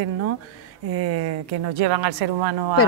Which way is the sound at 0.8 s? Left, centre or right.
Right.